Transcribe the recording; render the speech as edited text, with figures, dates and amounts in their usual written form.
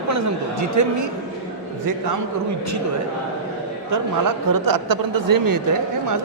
पण सांगतो, जिथे मी जे काम करू इच्छितोय, तर मला खरं तर आत्तापर्यंत जे मिळतं आहे हे माझं.